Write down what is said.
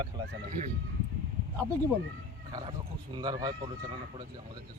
খেলা চালাবে। আপনি কি বলবেন? খেলাটা খুব সুন্দরভাবে পরিচালনা করেছে আমাদের যে।